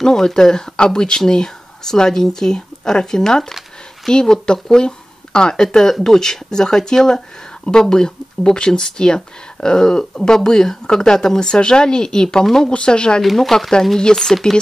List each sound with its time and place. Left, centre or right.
0.0 s speech: centre
13.2 s speech: centre